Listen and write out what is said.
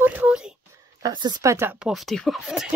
Wafty. That's a sped up wafty wafty.